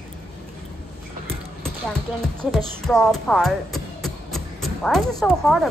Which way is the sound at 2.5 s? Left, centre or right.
Centre.